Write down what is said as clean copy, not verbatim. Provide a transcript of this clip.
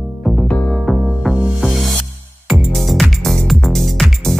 (no speech)